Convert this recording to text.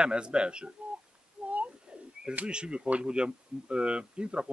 Lemez belső. Ezt úgy is hívjuk, hogy